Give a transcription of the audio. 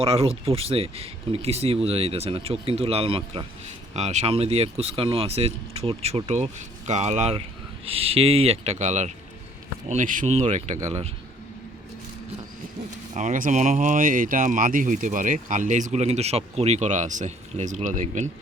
কড়া রোদ পড়ছে, কোনো কিছুই বোঝা যাইতেছে না। চোখ কিন্তু লাল মাকড়া, আর সামনে দিয়ে কুচকানো আছে, ঠোঁট ছোট, কালার সেই একটা কালার, অনেক সুন্দর একটা কালার। আমার কাছে মনে হয় এটা মাদি হইতে পারে। আর লেজগুলো কিন্তু সব করি করা আছে, লেজগুলো দেখবেন।